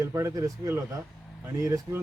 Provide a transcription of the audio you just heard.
हेलपाड्यात rescue केला होता आणि रेस्क्यू.